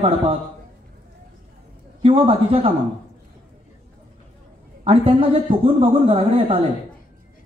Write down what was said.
काडपाक किंवा बाकीच्या कामाक. आनी तेन्ना जे थकून भागून घरा कडेन येताले.